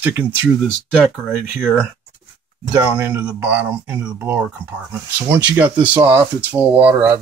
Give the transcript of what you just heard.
Sticking through this deck right here down into the bottom, into the blower compartment. So once you got this off, it's full of water,